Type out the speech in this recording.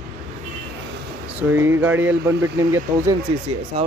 So ಈ ಗಾಡಿಯಲ್ಲಿ ಬಂದ್ಬಿಟ್ಟು ನಿಮಗೆ 1000 cc.